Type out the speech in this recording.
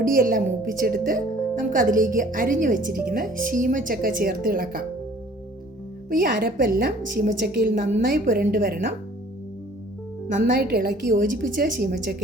പൊടിയെല്ലാം മൂപ്പിച്ചെടുത്ത് നമുക്കതിലേക്ക് അരിഞ്ഞു വെച്ചിരിക്കുന്ന ശീമച്ചക്ക ചേർത്ത് ഇളക്കാം. അപ്പോൾ ഈ അരപ്പെല്ലാം ശീമച്ചക്കയിൽ നന്നായി പുരണ്ട് വരണം. നന്നായിട്ട് ഇളക്കി യോജിപ്പിച്ച ശീമച്ചക്ക.